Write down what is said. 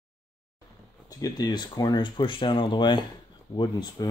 To get these corners pushed down all the way, wooden spoon.